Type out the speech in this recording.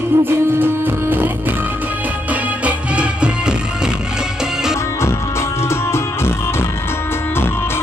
যায়।